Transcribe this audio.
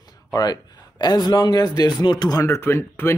All right, as long as there's no 220